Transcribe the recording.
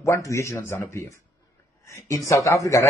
Want to hear chinonzi ZANU PF in South Africa.